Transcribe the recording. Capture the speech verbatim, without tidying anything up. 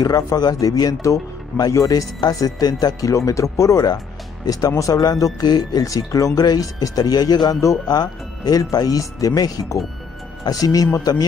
Ráfagas de viento mayores a setenta kilómetros por hora. Estamos hablando que el ciclón Grace estaría llegando a el país de México. Asimismo también